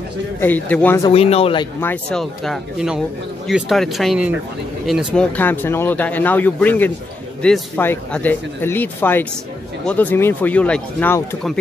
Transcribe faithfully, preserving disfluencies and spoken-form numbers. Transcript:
Hey, the ones that we know, like myself, that you know, you started training in the small camps and all of that, and now you're bringing this fight at the elite fights. What does it mean for you, like now, to compete?